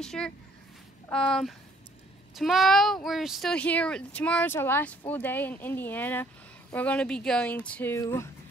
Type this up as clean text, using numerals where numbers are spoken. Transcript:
T-shirt. Tomorrow, we're still here. Tomorrow's our last full day in Indiana. We're going to be going to